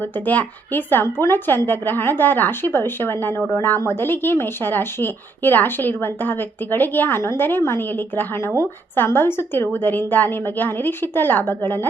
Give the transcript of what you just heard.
ಈ ಸಂಪೂರ್ಣ ಚಂದ್ರಗ್ರಹಣದ ರಾಶಿ ಭವಿಷ್ಯವನ್ನು ನೋಡೋಣ. ಮೊದಲಿಗೆ ಮೇಷರಾಶಿ. ಈ ರಾಶಿಯಲ್ಲಿರುವಂತಹ ವ್ಯಕ್ತಿಗಳಿಗೆ 11ನೇ ಮನೆಯಲ್ಲಿ ಗ್ರಹಣವು ಸಂಭವಿಸುತ್ತಿರುವುದರಿಂದ ನಿಮಗೆ ಅನಿರೀಕ್ಷಿತ ಲಾಭಗಳನ್ನು.